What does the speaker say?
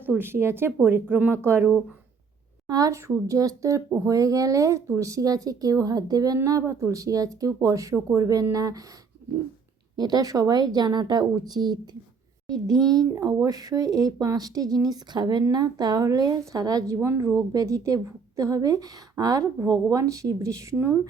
তুলসী গাছে পরিক্রমা করো। আর সূর্যাস্ত হয়ে গেলে তুলসী গাছে কেউ হাত দেবেন না বা তুলসী গাছ কেউ স্পর্শ করবেন না, এটা সবাই জানাটা উচিত। এই দিন অবশ্যই এই পাঁচটি জিনিস খাবেন না, তাহলে সারা জীবন রোগ ব্যাধিতে ভুগতে হবে। আর ভগবান শ্রী বিষ্ণুর।